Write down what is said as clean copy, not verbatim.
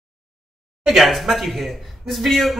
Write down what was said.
Hey guys, Matthew here. In this video, I'm